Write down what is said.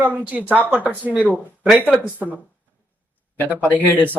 నుంచి chop cutters మీరు రైతులకు ఇస్తున్నారు? గత 17